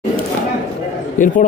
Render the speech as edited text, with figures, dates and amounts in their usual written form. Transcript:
এরপর।